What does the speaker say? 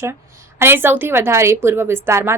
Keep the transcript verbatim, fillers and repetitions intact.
છે અને સૌથી વધારે પૂર્વ વિસ્તારમાં.